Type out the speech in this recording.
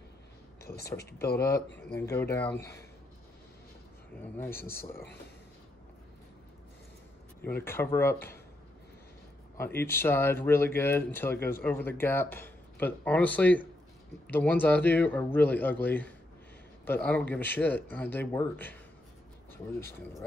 Until it starts to build up and then go down nice and slow. You want to cover up on each side really good until it goes over the gap. But honestly, the ones I do are really ugly, but I don't give a shit. They work. So we're just gonna